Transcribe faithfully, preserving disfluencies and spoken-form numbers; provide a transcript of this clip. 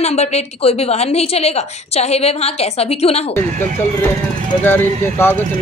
Number plate की कोई भी वाहन नहीं चलेगा, चाहे वह वहां कैसा भी क्यों ना हो। व्हीकल चल रहे हैं बगैर इनके कागज।